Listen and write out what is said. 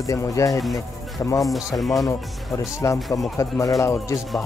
मुजाहिद ने तमाम मुसलमानों और इस्लाम का मुकदमा लड़ा और जिस।